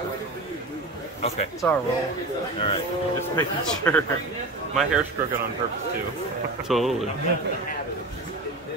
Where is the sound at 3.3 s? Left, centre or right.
Centre.